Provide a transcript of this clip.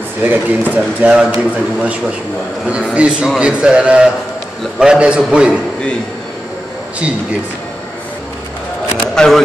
Ziveka gangster kuti ava gangster ndimashuwa shuwa. Manje face gangster kana vakadai so boy. Chii gangster? Aiwa.